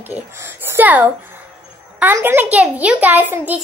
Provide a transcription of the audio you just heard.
So, I'm going to give you guys some details.